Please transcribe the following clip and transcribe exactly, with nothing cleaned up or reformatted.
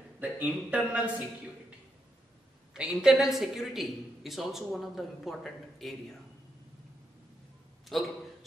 The internal security. The internal security is also one of the important area. Okay.